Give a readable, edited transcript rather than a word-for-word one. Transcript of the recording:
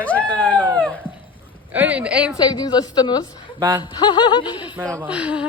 Gerçekten öyle oldu. Öyleydi. En sevdiğimiz asistanımız. Ben. Merhaba.